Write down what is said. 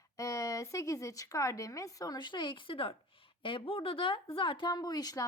8'i çıkar demiş. Sonuçta eksi 4. Burada da zaten bu işlem.